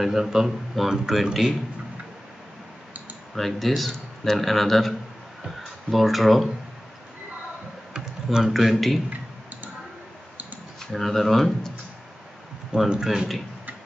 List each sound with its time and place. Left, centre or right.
0.0 s speech: centre
3.3 s speech: centre
7.9 s computer keyboard: centre
8.5 s speech: centre
9.1 s clicking: right
10.9 s speech: centre
13.0 s speech: centre